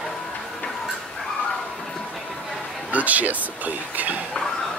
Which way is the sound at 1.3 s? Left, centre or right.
Left.